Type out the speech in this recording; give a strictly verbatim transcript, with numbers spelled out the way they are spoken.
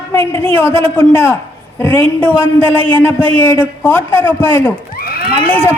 డిపార్ట్మెంట్ని వదలకుండా రెండు వందల ఎనభై ఏడు కోట్ల రూపాయలు మళ్ళీ.